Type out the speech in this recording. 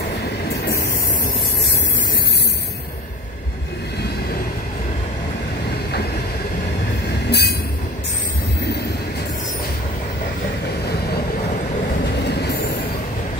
(no speech)